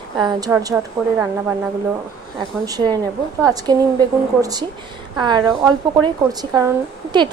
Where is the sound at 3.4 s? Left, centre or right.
Centre.